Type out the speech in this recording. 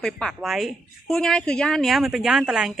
ไปปักไว้ พูดง่ายคือย่านเนี้ยมันเป็นย่านตะแลง